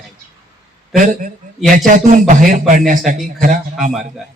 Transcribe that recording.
तर याच्यातून बाहेर पडण्यासाठी खरा हा मार्ग आहे.